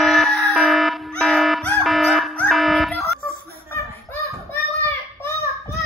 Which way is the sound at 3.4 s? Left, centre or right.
Centre.